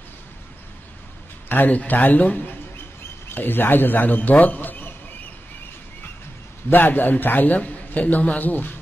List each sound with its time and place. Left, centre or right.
1.5 s a man's voice: left
3.3 s a man's voice: left
6.7 s a man's voice: left